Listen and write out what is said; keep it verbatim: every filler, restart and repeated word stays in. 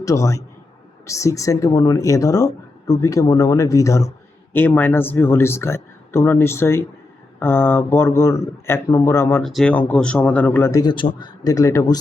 হয় six NK মনে মনে এ ধরো, টু বিকে মনে মনে বি ধরো, A minus B whole square. তোমরা নিশ্চয়ই বর্গর এক নম্বর আমার যে অঙ্ক সমাধানগুলো দেখেছো, দেখলে এটা বুঝতে।